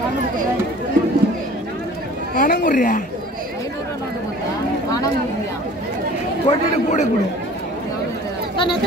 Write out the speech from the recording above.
பணம் குடுறியா? கொட்டிட்டு கூட கொடு.